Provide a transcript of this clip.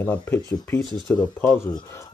I picture pieces to the puzzle.